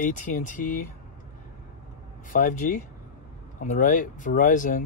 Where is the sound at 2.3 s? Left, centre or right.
Left.